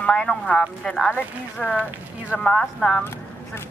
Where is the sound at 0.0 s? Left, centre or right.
Centre.